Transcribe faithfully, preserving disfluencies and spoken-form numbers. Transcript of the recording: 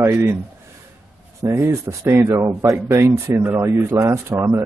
In. So now here's the standard old baked bean tin that I used last time, and